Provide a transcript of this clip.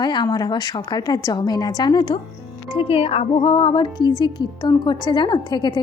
আমার আবার সকালটা জমে না, জানো তো। থেকে আবহাওয়া আবার কী যে কীর্তন করছে জানো, থেকে থেকে।